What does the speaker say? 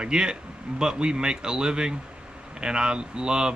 I get, but we make a living, and I love